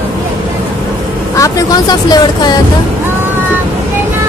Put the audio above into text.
आपने कौन सा फ्लेवर खाया था?